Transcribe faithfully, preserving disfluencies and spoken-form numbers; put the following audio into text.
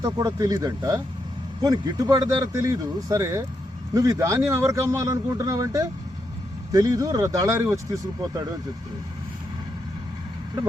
కూడా తెలియదంట. పోనీ గిట్టుబాటు ధర తెలియదు సరే, నువ్వు ఈ ధాన్యం ఎవరికి అమ్మాలనుకుంటున్నావంటే తెలీదు, దళారీ వచ్చి తీసుకుపోతాడు అని చెప్తున్నాడు. అంటే.